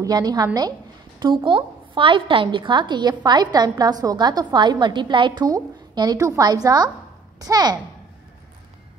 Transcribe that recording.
यानी हमने 2 को 5 टाइम लिखा कि ये 5 टाइम प्लस होगा, तो 5 मल्टीप्लाई 2 यानी 2 5 ज़ा 10।